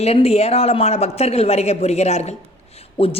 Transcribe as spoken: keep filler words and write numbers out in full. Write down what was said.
இருந்து ஏராளமான பக்தர்கள் வருகை புரிகிறார்கள். உஜ்ஜ.